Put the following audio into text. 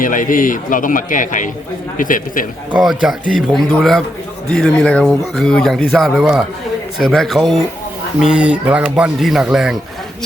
อะไรที่เราต้องมาแก้ไขพิเศษพิเศษ ก็จากที่ผมดูแล้วที่มีรายการผมก็คืออย่างที่ทราบเลยว่าเสือแบล็คเขามีพลังกำปั้นที่หนักแรง